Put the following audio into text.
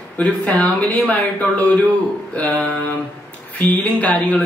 ഒരു ഫാമിലിയുമായിട്ടുള്ള ഒരു ഫീലും കാര്യങ്ങളും.